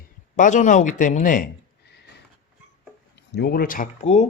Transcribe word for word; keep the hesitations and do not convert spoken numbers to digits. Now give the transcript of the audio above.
빠져나오기 때문에 요거를 잡고.